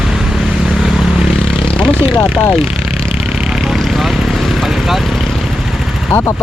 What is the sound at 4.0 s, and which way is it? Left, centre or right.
Vehicle, centre.